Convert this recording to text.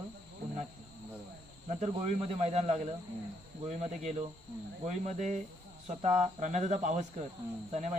पुन्हा केलं. नंतर गोळीमध्ये मैदान लागलं, गोळीमध्ये गेलो. गोळीमध्ये स्वतः रम्यादादा पावसकर, चण्याबाई.